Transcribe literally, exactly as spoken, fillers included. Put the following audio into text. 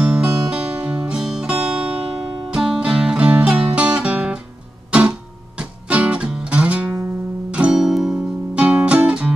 (no speech)